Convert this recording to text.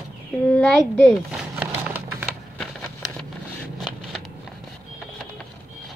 Like this.